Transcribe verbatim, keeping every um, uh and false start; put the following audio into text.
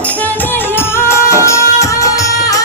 Tanaya.